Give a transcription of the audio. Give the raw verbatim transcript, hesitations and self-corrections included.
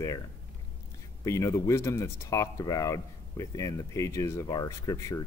there. But you know, the wisdom that's talked about within the pages of our scripture